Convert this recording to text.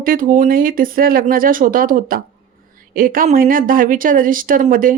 होऊनही तिसऱ्या लग्नाच्या शोधात होता. एका महिन्यात दहावीच्या रजिस्टरमध्ये.